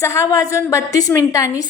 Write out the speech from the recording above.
6 वाजून 32 मिनिटांनी.